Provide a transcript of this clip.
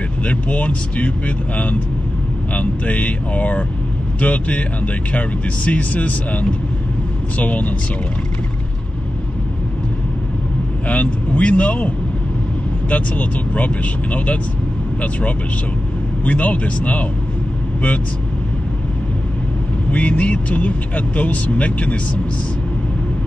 They're born stupid and they are dirty and they carry diseases and so on and so on. And we know that's a lot of rubbish, you know, that's rubbish. So we know this now, but we need to look at those mechanisms.